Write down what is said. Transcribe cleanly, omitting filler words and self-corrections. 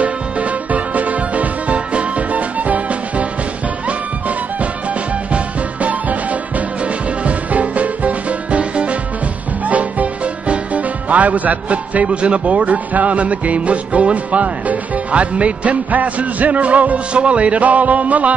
I was at the tables in a border town and the game was going fine. I'd made 10 passes in a row, so I laid it all on the line.